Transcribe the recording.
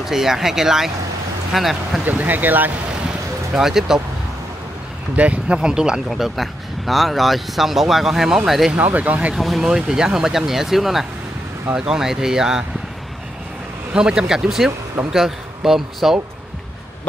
Thì hai cây lai ha nè, thanh trục thì hai cây lai. Rồi tiếp tục đây, nó phong tủ lạnh còn được nè. Đó, rồi xong bỏ qua con 21 này đi, nói về con 2020 thì giá hơn 300 nhẹ xíu nữa nè. Rồi con này thì hơn 300 cặp chút xíu, động cơ bơm số.